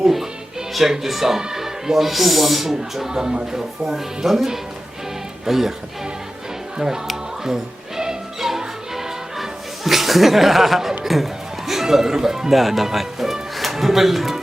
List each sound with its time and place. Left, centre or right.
0.0 s speech: centre
6.7 s speech: centre
7.4 s music: centre
11.0 s speech: centre